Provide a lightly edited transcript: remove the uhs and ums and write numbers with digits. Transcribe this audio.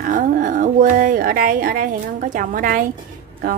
Ở quê, ở đây thì Ngân có chồng ở đây. Còn